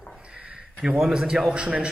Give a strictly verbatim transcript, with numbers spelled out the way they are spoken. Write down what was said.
Die Räume sind ja auch schon